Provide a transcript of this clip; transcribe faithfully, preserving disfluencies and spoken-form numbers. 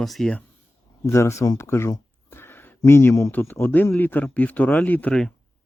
Нас є. Зараз вам покажу. Мінімум тут один літр, півтора літри.